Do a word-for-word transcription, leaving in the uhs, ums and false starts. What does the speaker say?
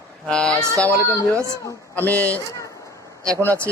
আসসালামু আলাইকুম ভিউয়ার্স, আমি এখন আছি।